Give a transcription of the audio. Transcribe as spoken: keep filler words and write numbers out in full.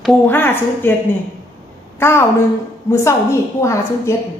ปูห้าศูนย์เจ็ดนี่ เก้าหนึ่งมือเศร้านี่ปูห้าศูนย์เจ็ด